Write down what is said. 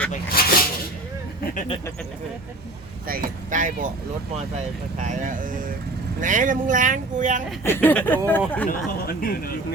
ไปขาย ใส่ใต้เบาะรถมอเตอร์ไซค์ไปขายแล้วเออไหนแล้วมึงล้างกูยัง โอ้ โน่นอยู่